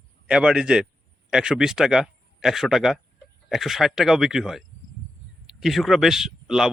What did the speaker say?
এভারেজে 120 টাকা, 100 টাকা, 160 টাকাও বিক্রি হয়। কৃষকরা বেশ লাভ।